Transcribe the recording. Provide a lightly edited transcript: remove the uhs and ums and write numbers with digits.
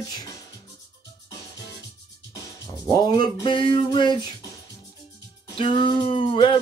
I wanna be rich. Do